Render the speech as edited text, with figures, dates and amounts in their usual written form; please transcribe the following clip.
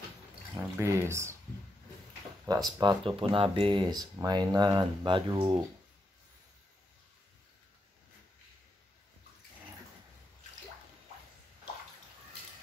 Habis. Rak sepatu pun habis, mainan, baju.